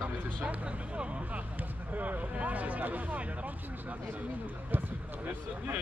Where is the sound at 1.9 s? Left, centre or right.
Right.